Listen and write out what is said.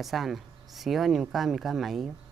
Sana, sioni ukame kama hiyo.